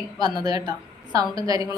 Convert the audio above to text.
വന്നത് കേട്ടോ. സൗണ്ടും കാര്യങ്ങളും.